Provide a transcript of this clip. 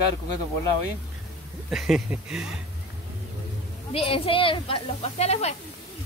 Con eso volado ahí. Enseña los pasteles, pues.